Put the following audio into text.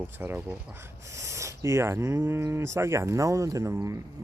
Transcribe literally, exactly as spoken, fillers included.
자라고, 아, 이 안 싹이 안 나오는 데는.